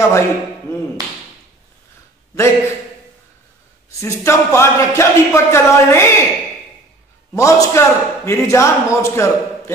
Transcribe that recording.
भाई। देख सिस्टम पाट रखा दीपक कलाल ने, मौज कर मेरी जान, मौज कर।